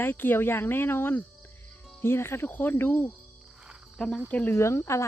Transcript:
ได้เกี่ยวอย่างแน่นอน นี่นะคะทุกคนดู กำลังจะเหลืองอ